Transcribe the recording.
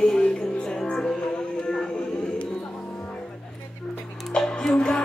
Contented. You got.